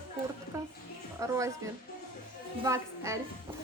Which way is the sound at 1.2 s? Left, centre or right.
Centre.